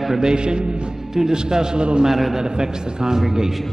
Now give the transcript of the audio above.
Probation to discuss a little matter that affects the congregation.